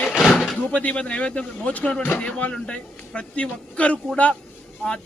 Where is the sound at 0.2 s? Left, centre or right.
Centre.